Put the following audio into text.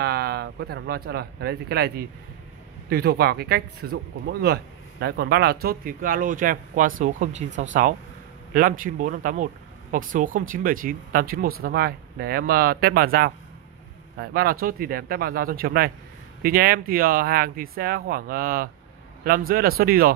Có thể làm loa chọn rồi. Đấy thì cái này thì tùy thuộc vào cái cách sử dụng của mỗi người. Đấy, còn bác nào chốt thì cứ alo cho em qua số 0966 594 581 hoặc số 0979 891 682 để em test bàn giao. Đấy, bác nào chốt thì để em test bàn giao trong chiều nay. Thì nhà em thì hàng thì sẽ khoảng 5:30 là xuất đi rồi.